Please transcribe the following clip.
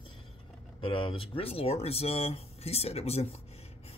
But this Grizzlor is, he said it was in.